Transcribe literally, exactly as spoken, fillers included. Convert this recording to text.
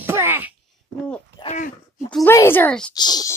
Lasers!